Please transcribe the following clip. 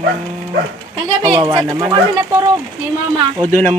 Kawawa Kagabi, sa naman, kami naturog ni Mama. O doon na.